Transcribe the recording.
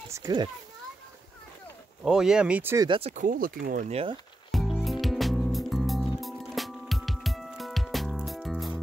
It's good. Oh yeah, me too. That's a cool looking one, yeah?